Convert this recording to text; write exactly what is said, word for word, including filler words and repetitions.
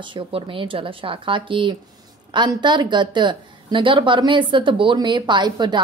श्योपुर में जल शाखा के अंतर्गत नगर भर में स्थित बोर में पाइप।